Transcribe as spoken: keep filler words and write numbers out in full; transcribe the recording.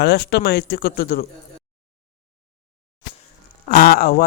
ಬಹಳಷ್ಟು ಮಾಹಿತಿ ಕೊಟ್ಟಿದ್ದರು. ಆ.